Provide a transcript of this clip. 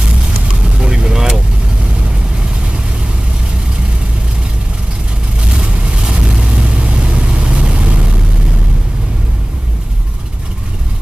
Won't even idle.